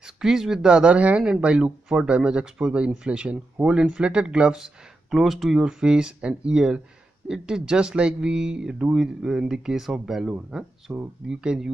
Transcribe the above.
Squeeze with the other hand and by look for damage exposed by inflation. Hold inflated gloves close to your face and ear. It is just like we do in the case of balloon. Huh? So you can